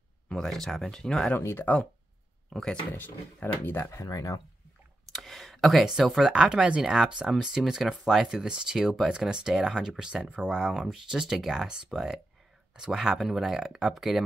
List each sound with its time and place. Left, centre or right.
0.3 s speech: centre
1.3 s speech: left
2.5 s speech: centre
2.9 s speech: left
3.9 s speech: left
5.1 s speech: centre